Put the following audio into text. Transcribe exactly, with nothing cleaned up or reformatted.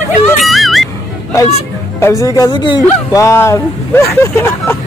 Five, five seconds, sige. One.